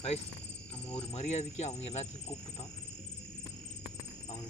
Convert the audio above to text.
Guys, நம்ம ஒரு மரியாதைக்கு அவங்க எல்லாத்தையும் கூப்பிட்டுட்டோம். அவங்க.